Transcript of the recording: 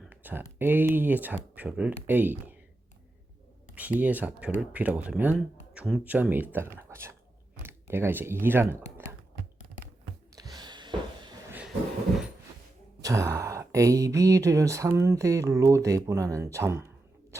자, A의 좌표를 A, B의 좌표를 B라고 두면 중점이 있다는 거죠. 얘가 이제 2라는 겁니다. 자, AB를 3대 1로 내분하는 점.